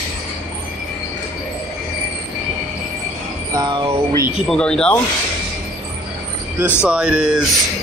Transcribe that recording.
Now we keep on going down. This side is